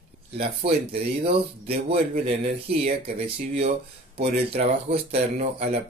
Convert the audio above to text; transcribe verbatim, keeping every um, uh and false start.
La fuente de I dos devuelve la energía que recibió por el trabajo externo a la